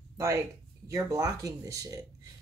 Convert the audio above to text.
Like, you're blocking this shit.